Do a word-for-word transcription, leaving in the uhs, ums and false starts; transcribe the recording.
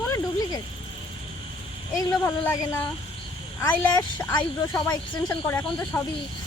বলে ডুপ্লিকেট, এইগুলো ভালো লাগে না। আইল্যাশ, আইব্রো সবাই এক্সটেনশন করে, এখন তো সবই।